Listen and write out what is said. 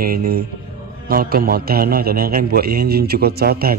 Nws noj koj mov tag noj cov niag nqaij npua ib ntsis ntsug kua txob tag.